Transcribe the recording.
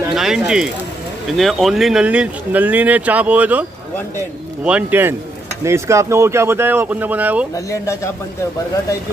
90। ने ओनली नल्ली ने चाप हो तो 110। 110। नहीं, इसका आपने वो क्या बताया, वो अपन ने बनाया वो? नल्ली अंडा चाप बनते हैं, बर्गर टाइप।